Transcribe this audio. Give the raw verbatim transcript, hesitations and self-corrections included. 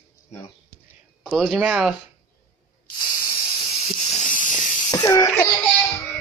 No. Close your mouth.